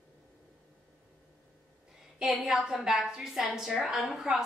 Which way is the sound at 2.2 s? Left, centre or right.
Centre.